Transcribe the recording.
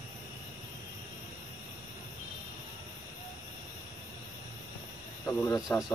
তো বন্ধুরা, চা।